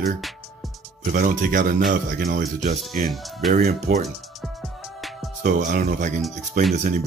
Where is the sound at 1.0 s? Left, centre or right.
Right.